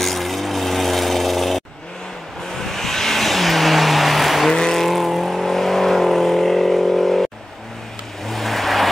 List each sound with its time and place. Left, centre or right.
0.0 s music: centre
2.6 s vehicle: centre
4.5 s vehicle: centre
8.3 s vehicle: centre